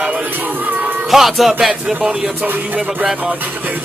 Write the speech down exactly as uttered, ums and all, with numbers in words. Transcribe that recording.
Hearts up back to the bony, I told you and my grandma.